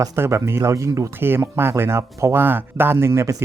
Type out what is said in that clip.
Buster แบบนี้แล้วยิ่งดูเท่มากๆเลยนะครับ เพราะว่าด้านหนึ่งเนี่ยเป็นสี